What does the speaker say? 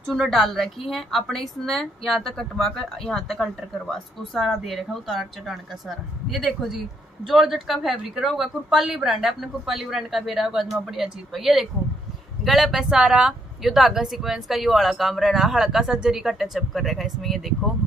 चुनर डाल रखी है अपने, इसने यहाँ तक कटवा कर यहाँ तक अल्टर करवा सको, सारा दे रखा उतार चढ़ाने का सारा। ये देखो जी जॉर्जेट का फैब्रिक रहेगा, कुरपाली ब्रांड है, अपने कुरपाली ब्रांड का बेरा होगा, बढ़िया चीज पर। ये देखो गले पे सारा यो धागा सीक्वेंस का यो वाला काम रहना, हल्का सा जरी का टचअप कर रखा है इसमें। ये देखो।